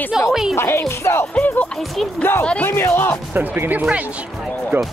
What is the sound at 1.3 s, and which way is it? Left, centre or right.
Speech, left.